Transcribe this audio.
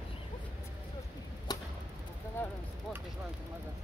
Останавливаемся, вот нажимаем тормоза.